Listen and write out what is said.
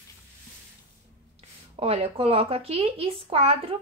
Olha, eu coloco aqui e esquadro.